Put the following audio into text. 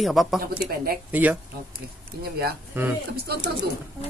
Nggak apa-apa. Yang putih pendek? Iya. Oke, pinjam ya. Habis total tuh.